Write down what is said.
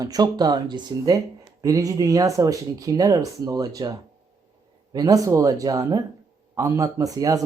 Çok daha öncesinde Birinci Dünya Savaşı'nın kimler arasında olacağı ve nasıl olacağını anlatması, yazması.